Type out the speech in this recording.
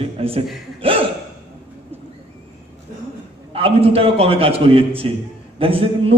I said, আমি 2 টাকা কমে কাজ করি যাচ্ছি। Then he said, no.